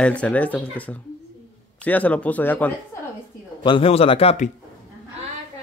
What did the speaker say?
El celeste, porque eso. Sí, ya se lo puso ya cuando fuimos a la Capi.